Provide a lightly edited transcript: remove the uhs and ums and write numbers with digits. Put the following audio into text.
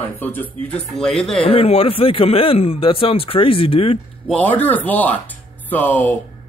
So you just lay there. I mean, what if they come in? That sounds crazy, dude. Well, our door is locked, so.